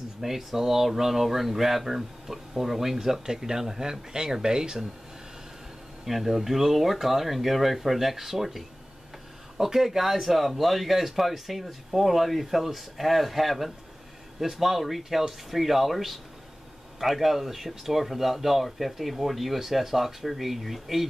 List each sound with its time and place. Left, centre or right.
0.2 s speech: centre
6.0 s speech: centre
9.7 s speech: centre